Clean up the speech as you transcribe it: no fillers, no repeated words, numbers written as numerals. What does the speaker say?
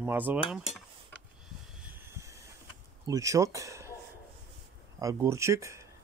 Смазываем. Лучок, огурчик.